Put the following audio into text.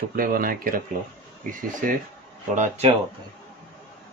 टुकड़े बना के रख लो, इसी से थोड़ा अच्छा होता है।